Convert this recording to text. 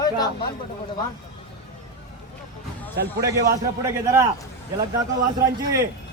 चल पुढे घे वासरा, पुढे घे जरा. झलक दाखव वासरांची.